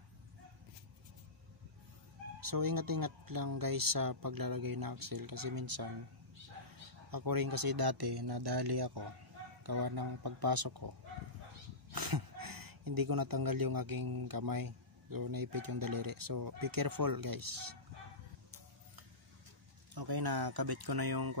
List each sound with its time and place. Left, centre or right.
2.4 s speech: right
7.1 s speech: right
11.9 s speech: right
19.9 s speech: right